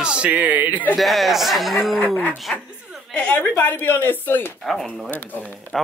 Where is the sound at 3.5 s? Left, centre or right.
Left.